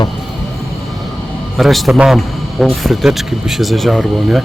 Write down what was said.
Resztę mam. O, fryteczki by się zeżarło, nie?